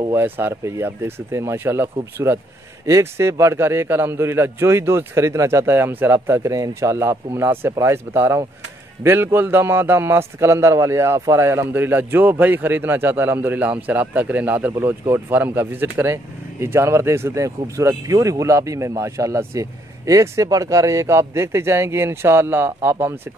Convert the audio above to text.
हुआ है सार पे। ये आप देख सकते हैं माशाल्लाह खूबसूरत, एक से बढ़कर एक अल्हम्दुलिल्लाह। जो ही दोस्त खरीदना चाहता है हमसे राब्ता करें, इंशाअल्लाह आपको मुनासिब प्राइस बता रहा हूँ, बिल्कुल दमादम मस्त कलंदर वाले ऑफर है अल्हम्दुलिल्लाह। जो भाई ख़रीदना चाहता है अल्हम्दुलिल्लाह हमसे राब्ता करें, नादर Bloch goat farm का विज़िट करें। ये जानवर देख सकते हैं खूबसूरत प्योर गुलाबी में माशाल्लाह से, एक से बढ़कर एक आप देखते जाएंगे इंशाअल्लाह। आप हमसे।